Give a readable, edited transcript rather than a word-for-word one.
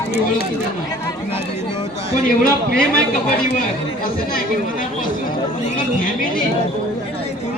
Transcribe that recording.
मी ओळखतो त्यांना. पण एवढा प्रेम आहे कबड्डीवर, असं नाही की मनापासून पूर्ण फॅमिली.